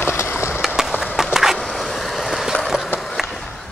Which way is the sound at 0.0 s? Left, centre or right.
Left.